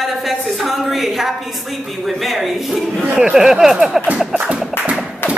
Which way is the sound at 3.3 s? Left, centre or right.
Centre.